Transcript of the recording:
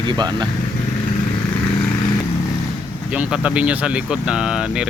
Giba na. Yung katabi niya sa likod na.